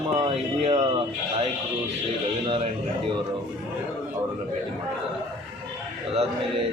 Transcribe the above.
ನಮ್ಮ ಹಿರಿಯ ನಾಯಕರು ಶ್ರೀ ರವಿನಾರಾಯಣ ರೆಡ್ಡಿಯವರು ಅವರನ್ನು ಭೇಟಿ ಮಾಡಿದ್ದಾರೆ. ಅದಾದಮೇಲೆ.